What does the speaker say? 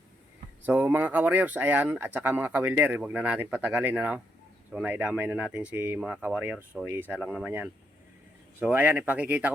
So mga ka-warriors, ayan, at saka mga ka-welder, huwag na natin patagalin, ano? So naidamay na natin si mga ka-warriors. So isa lang naman yan. So ayan, ipakikita ko.